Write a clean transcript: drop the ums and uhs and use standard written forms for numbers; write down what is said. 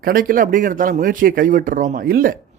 கிடைக்கல அப்படிங்கிறதால முயற்சியை கைவிட்டுறோமா? இல்லை.